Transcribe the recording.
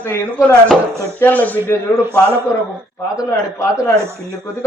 ఎనుకలాడితే తొట్టెళ్ళ బిడ్డ చూడు పాల కొరకు పాతలాడి పాతలాడి పిల్లి కొద్ది.